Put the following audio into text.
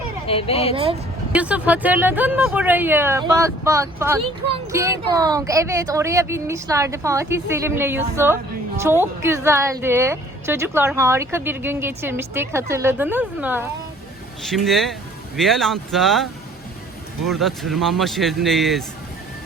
Evet. Yusuf, hatırladın mı burayı? Bak bak bak. King Kong. King Kong. Evet, oraya binmişlerdi Fatih Selim'le Yusuf. Çok güzeldi. Çocuklar, harika bir gün geçirmiştik. Hatırladınız mı? Şimdi Vialand'da burada tırmanma şeridindeyiz.